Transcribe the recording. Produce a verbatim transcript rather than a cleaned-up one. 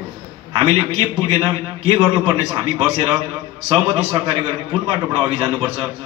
हामीले के पुगेन, के गर्नुपर्ने छ, हामी बसेर सहमति सहकार्य गरेर कुन बाटोबाट अघि जानुपर्छ।